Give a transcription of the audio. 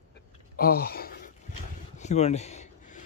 ఇదిగోండి.